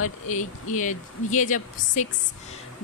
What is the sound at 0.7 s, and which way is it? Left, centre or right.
Speech, left.